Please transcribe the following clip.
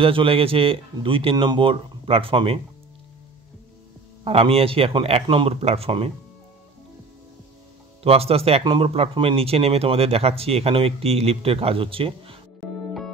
চলে গেছে 2-3 নম্বর প্ল্যাটফর্মে, আর আমি আছি এখন 1 নম্বর প্ল্যাটফর্মে। তো আস্তে আস্তে 1 নম্বর প্ল্যাটফর্মের নিচে নেমে তোমাদের দেখাচ্ছি, এখানেও একটি লিফটের কাজ হচ্ছে।